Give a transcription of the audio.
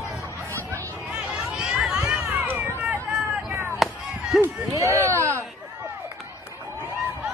Yeah.